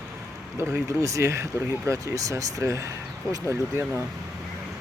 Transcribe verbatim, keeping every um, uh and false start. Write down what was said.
Дорогі друзі, дорогі браті і сестри, кожна людина.